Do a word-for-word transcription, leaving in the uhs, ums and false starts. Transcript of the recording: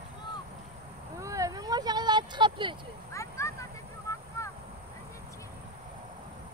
Ouais, mais moi j'arrive à attraper, tu sais. Attends, toi t'es plus grand que moi. Vas-y, tire.